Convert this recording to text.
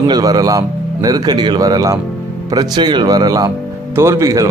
வரலாம், நெருக்கடிகள் வரலாம், பிரச்சனைகள் வரலாம், தோல்விகள்.